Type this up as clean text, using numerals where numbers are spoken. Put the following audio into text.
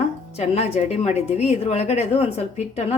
ಚೆನ್ನಾಗಿ ಜರಡಿ ಮಾಡಿದ್ದೀವಿ. ಇದ್ರೊಳಗಡೆದು ಒಂದು ಸ್ವಲ್ಪ ಹಿಟ್ಟನ್ನು.